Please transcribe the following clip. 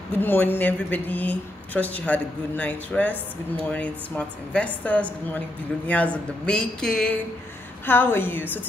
Good morning, everybody. Trust you had a good night rest. Good morning, smart investors. Good morning, billionaires in the making. How are you? So